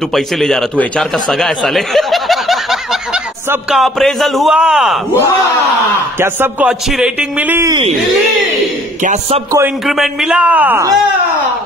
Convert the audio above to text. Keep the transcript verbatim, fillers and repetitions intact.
तू पैसे ले जा रहा, तू एचआर का सगा है साले। सबका अप्रेजल हुआ? हुआ। क्या सबको अच्छी रेटिंग मिली? मिली। क्या सबको इंक्रीमेंट मिला? मिला।